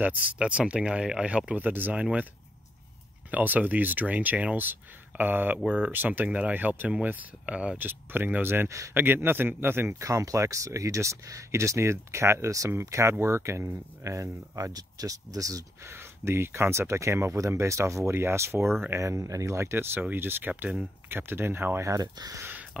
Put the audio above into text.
That's something I helped with the design with. Also, these drain channels were something that I helped him with, just putting those in. Again, nothing complex. He just needed some CAD work, and I just, this is the concept I came up with him based off of what he asked for, and he liked it, so he just kept it in how I had it.